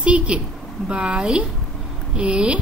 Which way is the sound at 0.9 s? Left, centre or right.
Centre.